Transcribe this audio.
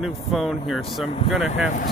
New phone here, so I'm gonna have